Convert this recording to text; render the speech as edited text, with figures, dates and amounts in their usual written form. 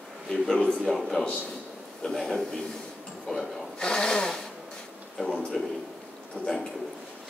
A wealthier person than I have been forever. I want really to thank you.